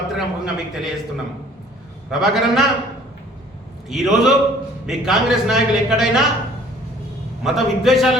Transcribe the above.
పత్రికాముఖంగా మీకు తెలియజేస్తున్నాం. ప్రభాకర్ అన్న, ఈరోజు మీ కాంగ్రెస్ నాయకులు ఎక్కడైనా మత విద్వేషాలు.